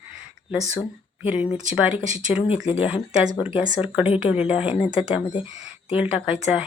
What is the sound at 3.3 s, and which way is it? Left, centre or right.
Speech, centre.